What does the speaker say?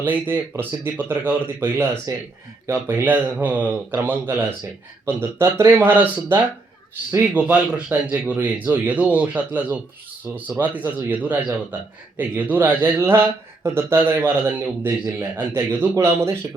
भलेही ते प्रसिद्धी पत्रकावरती पहिलं असेल किंवा पहिल्या क्रमांकाला असेल, पण दत्तात्रय महाराजसुद्धा श्री गोपालकृष्णांचे गुरु आहे. जो यदुवंशातला जो सुरुवातीचा जो यदुराजा होता, त्या यदुराजाला दत्तात्रय महाराजांनी उपदेश दिला आहे आणि त्या यदुकुळामध्ये श्री.